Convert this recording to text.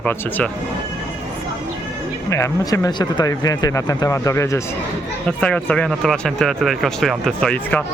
Zobaczycie. Nie, musimy się tutaj więcej na ten temat dowiedzieć. No z tego, co wiem, no to właśnie tyle tutaj kosztują te stoiska.